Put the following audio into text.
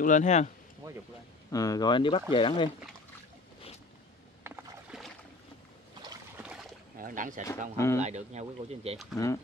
Lên ha. Không có dục lên. Ừ, rồi anh đi bắt về đẳng đi. Đẳng xịt không không lại được nha quý cô chú anh chị. Ừ.